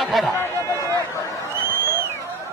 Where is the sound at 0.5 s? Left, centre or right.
Right.